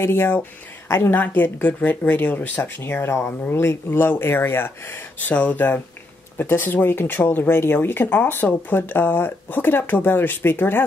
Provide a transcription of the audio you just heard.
Radio. I do not get good radio reception here at all. I'm a really low area. But this is where you control the radio. You can also hook it up to a better speaker. It has